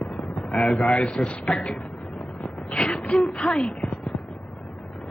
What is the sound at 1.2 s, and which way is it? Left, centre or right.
Speech, centre.